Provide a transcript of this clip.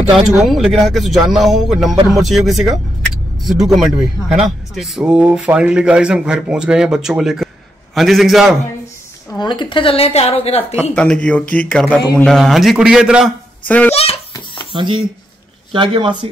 बता चुका हूँ, लेकिन अगर किसी जानना हो, कोई नंबर नंबर चाहिए हो किसी का, तो do comment भी, है ना। So finally guys हम घर पहुंच गए हैं बच्चों को लेकर। हाँ जी सिंह साहब, हुण कित्थे चले तैयार होके राती? पता नहीं की करदा तू मुंडा। हाँ जी कुड़िया इधर आ। हाँ जी क्या किया मासी?